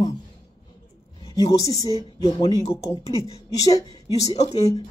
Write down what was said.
am. You go see say your money, you go complete. You say, okay.